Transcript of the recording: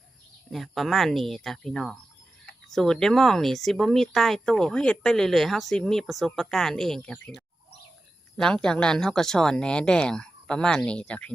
เนี่ยประมาณนี้จ้ะพี่น้อง สูตรยายมองนี่สิบ่มีตายโต เฮาเฮ็ดไปเรื่อยๆ เฮาสิมีประสบการณ์เองจ้ะพี่น้อง หลังจากนั้นเฮาก็ช้อนแหนแดงประมาณนี้จ้ะพี่